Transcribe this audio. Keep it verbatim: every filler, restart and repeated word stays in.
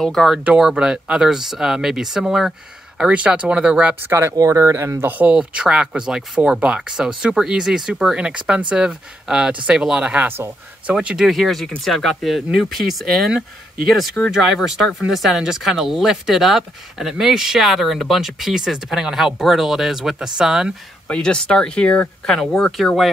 Milgard door, but others uh, may be similar. I reached out to one of their reps, got it ordered, and the whole track was like four bucks. So super easy, super inexpensive uh, to save a lot of hassle. So what you do here is you can see I've got the new piece in. You get a screwdriver, start from this end and just kind of lift it up, and it may shatter into a bunch of pieces depending on how brittle it is with the sun. But you just start here, kind of work your way